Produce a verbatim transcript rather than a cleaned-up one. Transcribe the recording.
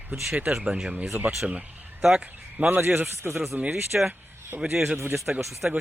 To dzisiaj też będziemy i zobaczymy. Tak? Mam nadzieję, że wszystko zrozumieliście. Powiedzieli, że dwudziestego szóstego.